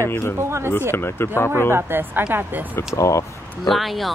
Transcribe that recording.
People want to see it. Connected properly? Don't worry about this. I got this. It's off. Lion.